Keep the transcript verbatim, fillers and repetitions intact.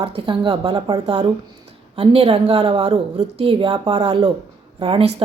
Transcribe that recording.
ఆర్థికంగా బలపడతారు. అన్ని రంగాల వారు వృత్తి వ్యాపారాల్లో రాణిస్తారు.